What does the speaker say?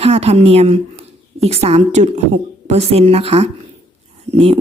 ค่าธรรมเนียม อีก 3.6%นะคะ นี่